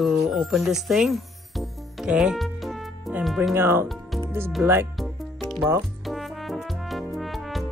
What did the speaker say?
To open this thing, okay, and bring out this black bulb.